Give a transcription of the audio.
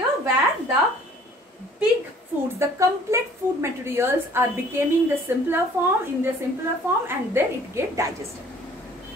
Where the big foods, the complex food materials are becoming the simpler form, in the simpler form, and then it get digested.